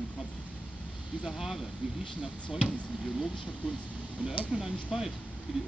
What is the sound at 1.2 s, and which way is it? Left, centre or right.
Speech, centre.